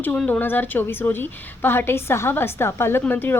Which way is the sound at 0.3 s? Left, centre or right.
Left.